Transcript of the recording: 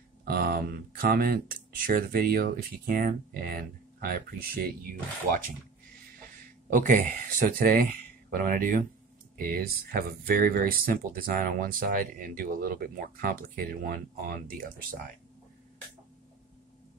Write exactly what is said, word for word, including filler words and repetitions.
Um, comment, share the video if you can, and I appreciate you watching. Okay, so today what I'm gonna do is have a very, very simple design on one side and do a little bit more complicated one on the other side.